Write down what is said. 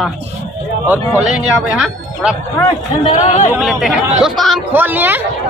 और खोलेंगे अब यहाँ थोड़ा रोक लेते हैं। दोस्तों हम खोल लिए।